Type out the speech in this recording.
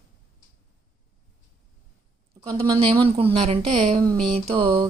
కొంతమంది ఏమనుకుంటున్నారంటే మీతో